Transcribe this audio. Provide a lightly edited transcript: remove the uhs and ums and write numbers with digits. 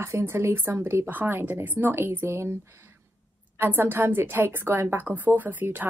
Having to leave somebody behind, and it's not easy, and sometimes it takes going back and forth a few times.